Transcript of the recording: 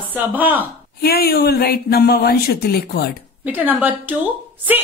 Sabha. Here you will write number 1 Shrutilekh word. Beta number 2, see.